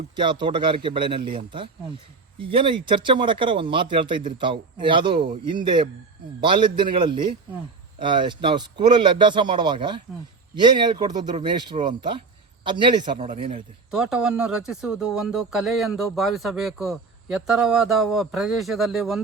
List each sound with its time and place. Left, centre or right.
0.2 s speech: centre
13.9 s speech: centre